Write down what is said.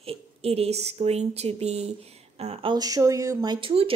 It is going to be, I'll show you my two